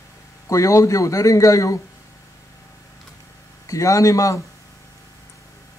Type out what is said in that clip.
Koji je ovdje u Deringaju, Kijanima.